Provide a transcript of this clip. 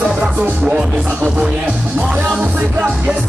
Obrazu w głowie zachowuję. Moja muzyka jest.